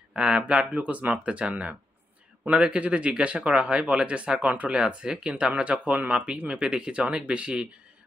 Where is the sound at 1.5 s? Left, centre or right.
Right.